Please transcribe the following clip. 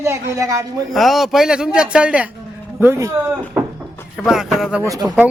गेल्या गाडीमध्ये. हो, पहिले तुमच्याच चढल्या दोघी. हे पहा, आता वस्तू पाहून.